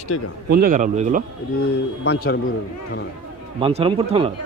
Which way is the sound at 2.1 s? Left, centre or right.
Left.